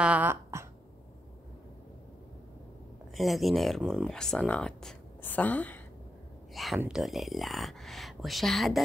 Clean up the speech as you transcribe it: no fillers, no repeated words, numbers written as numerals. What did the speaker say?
الذين يرموا المحصنات، صح؟ الحمد لله. وشهادة.